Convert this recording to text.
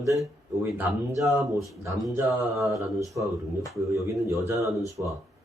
여기 남자 모습, 남자라는 수화거든요. 그리고 여기는 여자라는 수화.